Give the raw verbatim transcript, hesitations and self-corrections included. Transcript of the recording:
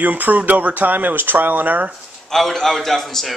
You improved over time. It was trial and error? I would I would definitely say.